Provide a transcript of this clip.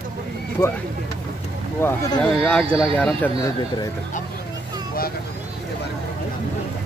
वाह, यहाँ आग जला के आराम से आदमी लोग बैठ रहे थे।